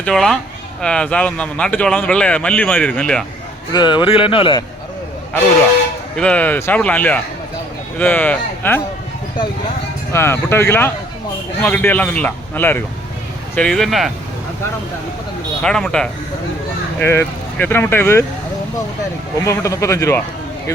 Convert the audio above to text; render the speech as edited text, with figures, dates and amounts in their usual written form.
சோளம் நம்ம நாட்டு சோளம் வந்து வெள்ளை மல்லி மாதிரி இருக்கும் இல்லையா? இது ஒரு கிலோ என்ன விலை? 60 ரூபா. இதை சாப்பிடலாம் இல்லையா? இது புட்டா விற்கலாம், உப்புமா கிண்டி எல்லாம் தின்னலாம், நல்லா இருக்கும். சரி, இது என்ன? காடை முட்டை. எத்தனை முட்டை இது? 9 முட்டை 35 ரூபா.